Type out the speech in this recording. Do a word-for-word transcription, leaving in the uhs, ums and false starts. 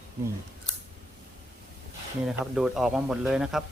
นี่ นี่นะครับ ดูดออกมาหมดเลยนะครับ